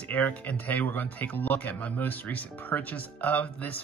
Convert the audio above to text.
Eric, and today we're going to take a look at my most recent purchase of this